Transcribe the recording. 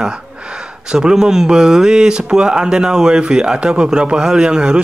Sebelum membeli sebuah antena WiFi, ada beberapa hal yang harus